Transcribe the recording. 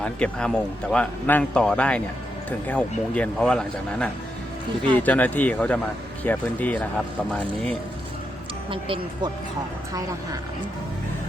ร้านเก็บ5โมงแต่ว่านั่งต่อได้เนี่ยถึงแค่6โมงเย็นเพราะว่าหลังจากนั้นอ่ะ พี่ๆเจ้าหน้าที่เขาจะมาเคลียร์พื้นที่นะครับ ประมาณนี้ มันเป็นกฎของค่ายทหาร